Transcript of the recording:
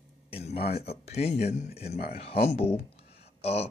In my opinion, in my humble